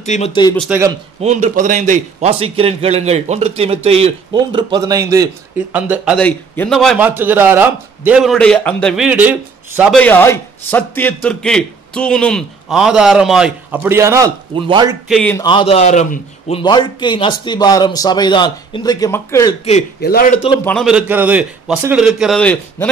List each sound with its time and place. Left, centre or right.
0.0 s a man's voice: left
0.6 s speech: centre
1.2 s a man's voice: right
15.0 s a man's voice: centre
20.0 s a man's voice: left
20.6 s a man's voice: centre